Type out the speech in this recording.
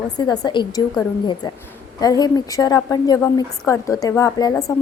व्यवस्थित असं एकजीव करून घ्यायचं आहे. तर हे मिक्सचर आपण जेव्हा मिक्स करतो तेव्हा आपल्याला.